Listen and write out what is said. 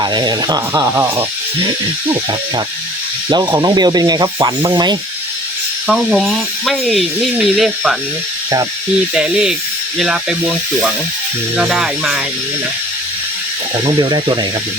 เลย ครับครับ แล้วของน้องเบลเป็นไงครับ ฝันบ้างไหม ของผมไม่มีเลขฝัน ครับ มีแต่เลขเวลาไปบวงสรวงก็ได้มาอย่างนี้นะ ของน้องเบลได้ตัวไหนครับผม